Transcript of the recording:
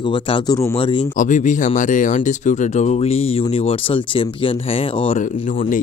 बता दूं Roman Reigns अभी भी हमारे undisputed WWE universal champion हैं और इन्होंने।